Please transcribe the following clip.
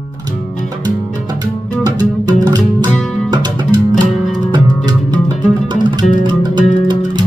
(no speech)